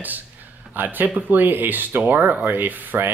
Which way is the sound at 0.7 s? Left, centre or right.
Right.